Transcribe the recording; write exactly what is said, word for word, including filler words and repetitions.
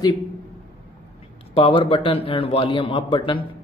The power button and volume up button.